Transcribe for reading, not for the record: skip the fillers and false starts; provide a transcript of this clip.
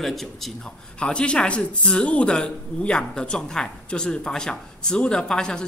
了酒精哈。好，接下来是植物的无氧的状态，就是发酵。植物的发酵是。